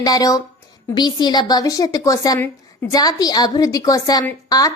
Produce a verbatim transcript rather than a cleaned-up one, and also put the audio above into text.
అన్నారు. బీసీల భవిష్యత్తు కోసం, జాతి అభివృద్ధి కోసం.